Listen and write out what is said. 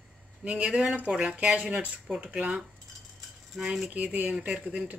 நீங்கள் எது வேணால் போடலாம். கேஷ்யூ நட்ஸ் போட்டுக்கலாம். நான் இன்றைக்கி இது என்கிட்ட இருக்குதுன்ட்டு.